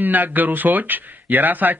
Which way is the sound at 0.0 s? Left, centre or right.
Right.